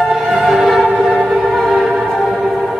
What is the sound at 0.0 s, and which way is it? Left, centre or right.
Music, centre.